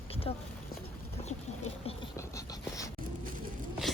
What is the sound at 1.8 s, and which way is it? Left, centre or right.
Speech, centre.